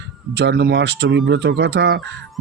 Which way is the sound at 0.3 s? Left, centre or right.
Right.